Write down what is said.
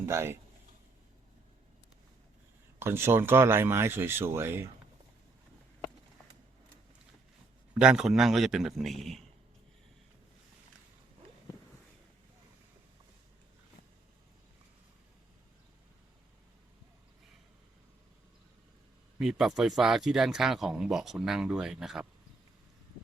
ได คอนโซลก็ลายไม้สวยๆ ด้านคนนั่งก็จะเป็นแบบนี้ มีปรับไฟฟ้าที่ด้านข้างของเบาะคนนั่งด้วยนะครับ